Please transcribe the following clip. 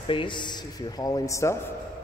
Space if you're hauling stuff.